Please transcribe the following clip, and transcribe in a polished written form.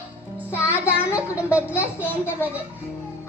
சாதாரண குடும்பத்துல சேர்ந்தவர்.